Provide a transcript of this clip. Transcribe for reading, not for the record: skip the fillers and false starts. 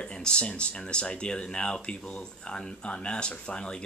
And since, and this idea that now people en masse are finally